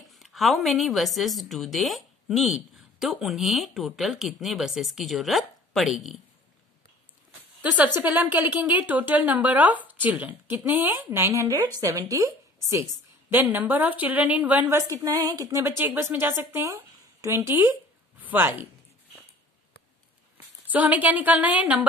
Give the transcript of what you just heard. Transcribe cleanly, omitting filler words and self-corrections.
How many buses do they need? तो उन्हें total कितने बसेस की जरूरत पड़ेगी। तो सबसे पहले हम क्या लिखेंगे? Total number of children कितने हैं? 976। Then number of children in one bus कितना है? कितने बच्चे एक बस में जा सकते हैं? 25। सो हमें क्या निकालना है? नंबर।